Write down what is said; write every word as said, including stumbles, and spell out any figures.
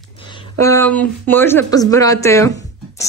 Ем, можна позбирати.